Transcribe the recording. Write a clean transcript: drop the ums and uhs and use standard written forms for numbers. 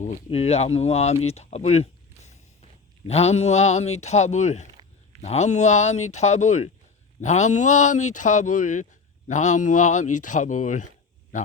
나무아미타불, 나무아미타불, 나무아미타불, 나무아미타불, 나무아미타불.